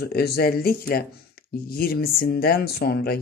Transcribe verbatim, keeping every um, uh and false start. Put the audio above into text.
Özellikle yirmisinden sonra.